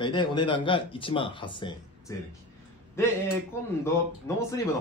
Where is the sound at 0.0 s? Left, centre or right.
Centre.